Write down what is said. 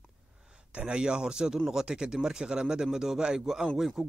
Tani ayaa horseed u noqotay kadib markii Qaramada Midoobay ay go'aan weyn ku.